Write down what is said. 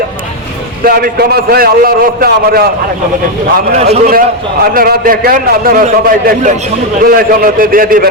আমি ক্ষমা চাই আল্লাহর রাস্তা। আপনারা দেখেন, আপনারা সবাই দেখবেন, জুলাই সনদে দিয়ে দিবেন।